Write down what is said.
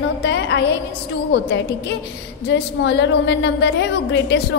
होता है, II means 2 होता है, ठीक है। जो smaller Roman number है वो ग्रेटेस्ट।